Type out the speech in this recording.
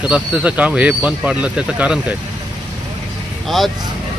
रस्त्याचं काम हे बंद पाडलं, त्याचं कारण काय? आज.